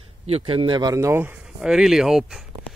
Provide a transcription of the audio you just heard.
You can never know. I really hope.